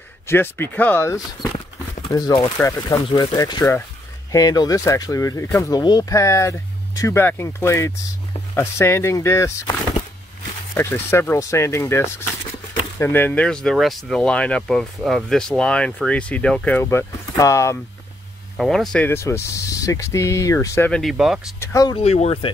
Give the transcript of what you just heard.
Just because this is all the crap it comes with. Extra handle. This actually, it comes with a wool pad, two backing plates, a sanding disc, actually several sanding discs, and then there's the rest of the lineup of this line for ACDelco. But I want to say this was 60 or 70 bucks. Totally worth it.